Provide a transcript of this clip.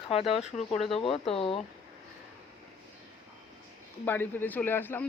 খাওয়া দাওয়া শুরু করে দেবো। তো বাড়ি ফিরে চলে আসলাম।